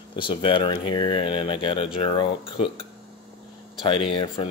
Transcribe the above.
This is a veteran here, and then I got a Gerald Cook, tight end from